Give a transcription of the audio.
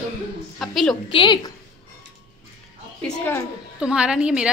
अब P low cake. किसका? तुम्हारा नहीं है, मेरा।